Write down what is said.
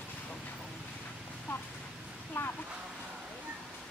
សត្វស្លាប។